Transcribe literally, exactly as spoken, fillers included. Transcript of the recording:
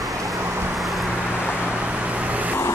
(no speech)